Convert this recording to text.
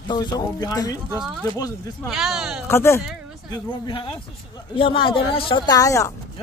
Tau zoo. Qhov twg? Yog mas cov no sawv tas yom.